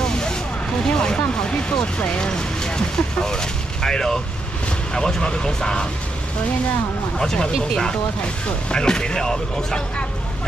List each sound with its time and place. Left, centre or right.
0.0 s vehicle: centre
0.8 s speech: left
7.2 s speech: centre